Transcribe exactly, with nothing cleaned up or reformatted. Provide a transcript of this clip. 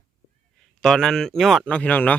ตอนนั้นยอดเนาะพี่น้องเนาะ